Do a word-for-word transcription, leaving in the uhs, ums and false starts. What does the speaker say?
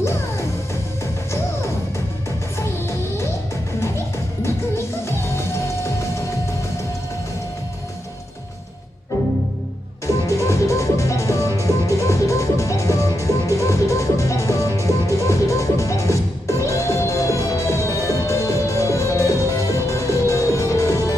One, two, three, ready? 肉肉。